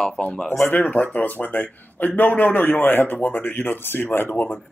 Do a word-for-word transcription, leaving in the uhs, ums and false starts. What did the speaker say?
Almost. Well, my favorite part, though, is when they, like, no, no, no. You know, I had the woman, you know, the scene where I had the woman.